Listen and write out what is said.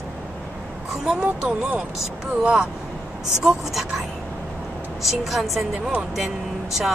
熊本の切符はすごく高い。新幹線でも電車。